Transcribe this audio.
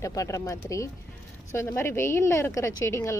படுற மாதிரி. ஸோ இந்த மாதிரி வெயிலில் இருக்கிற செடிங்கள்.